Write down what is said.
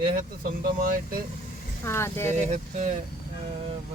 ദേഹത്ത് സ്വന്തമായിട്ട് അതെ. ദേഹത്ത്.